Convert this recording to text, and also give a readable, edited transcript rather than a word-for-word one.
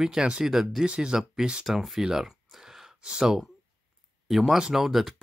We can see that this is a piston filler. So you must know that